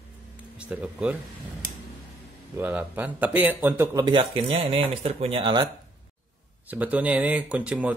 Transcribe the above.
Mister ukur 28. Tapi untuk lebih yakinnya ini Mister punya alat. Sebetulnya ini kunci.